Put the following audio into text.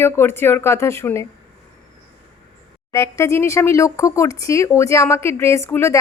করছে ওর কথা শুনে। একটা জিনিস আমি লক্ষ্য করছি, ও যে আমাকে ড্রেসগুলো।